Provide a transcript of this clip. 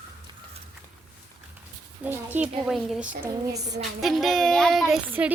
എനിക്ക് ഈ പൂ ഭയങ്കര ഇഷ്ടമാണ്. ഇതിന്റെ ചെടി.